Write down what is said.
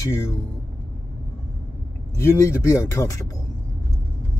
You need to be uncomfortable.